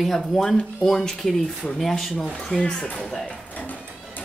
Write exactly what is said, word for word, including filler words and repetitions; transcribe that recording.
We have one orange kitty for National Creamsicle Day.